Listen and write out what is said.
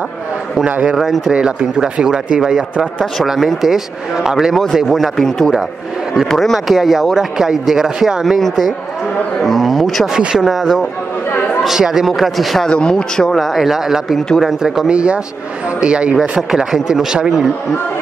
Una guerra entre la pintura figurativa y abstracta, solamente es, hablemos de buena pintura. El problema que hay ahora es que hay, desgraciadamente, mucho aficionado, se ha democratizado mucho la pintura, entre comillas, y hay veces que la gente no sabe ni.